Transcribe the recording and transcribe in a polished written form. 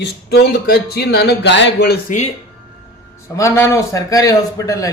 ಇಷ್ಟೊಂದು ಕಚ್ಚಿ ನನಗೆ ಗಾಯಗೊಳಿಸಿ ಸುಮಾರು ನಾನು ಸರ್ಕಾರಿ ಹಾಸ್ಪಿಟಲ್.